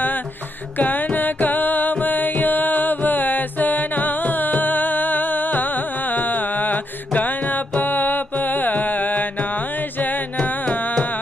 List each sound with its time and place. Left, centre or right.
0.7 s music: left